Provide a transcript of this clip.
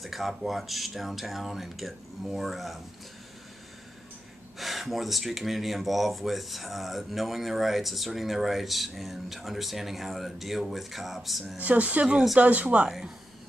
The Copwatch downtown and get more of the street community involved with knowing their rights, asserting their rights, and understanding how to deal with cops. And So Civil does what?